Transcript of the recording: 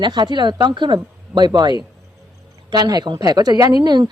นะคะ ที่เราต้องเคลื่อนไหวบ่อยๆ การหายของแผลก็จะยากนิดนึง